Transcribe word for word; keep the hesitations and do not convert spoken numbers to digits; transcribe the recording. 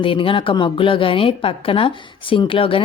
దీన్ని కానీ ఒక మగ్గులో కానీ పక్కన సింక్లో కానీ.